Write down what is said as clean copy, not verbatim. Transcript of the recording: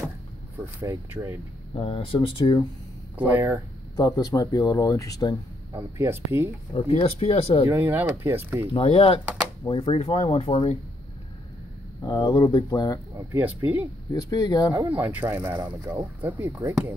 For fake trade. Sims 2. Glare. Thought this might be a little interesting. On the PSP? Or PSP, I said. You don't even have a PSP. Not yet. Waiting for you to find one for me. Little Big Planet. On PSP? PSP again. I wouldn't mind trying that on the go. That'd be a great game.